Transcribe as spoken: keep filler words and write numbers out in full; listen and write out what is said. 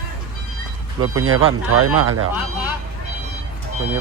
รถพยาบาลถอยมาแล้ว พยา